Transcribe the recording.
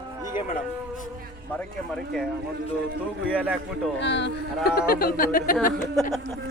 ಹೀಗೆ ಮೇಡಮ್, ಮರಕ್ಕೆ ಮರಕ್ಕೆ ಒಂದು ತೂಗು ಉಯ್ಯಾಲೆ ಹಾಕ್ಬಿಟ್ಟು ಆರಾಮಾಗಿ.